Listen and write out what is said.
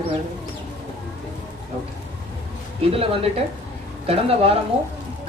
Okay. இதுல வந்துட்டு கடந்த வாரமும்